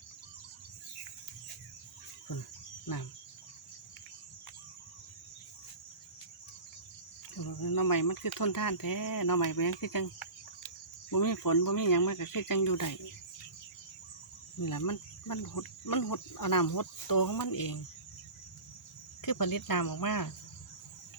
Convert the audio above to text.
พุ้น น้ำ หน่อไม้มันคือทนทานแท้ หน่อไม้เป็นหยังคือจั่งบ่มีฝนบ่มีหยังมันก็คือจั่งอยู่ได้ นี่ล่ะ มันหด เอาน้ำหดโตของมันเอง คือผลิตน้ำออกมา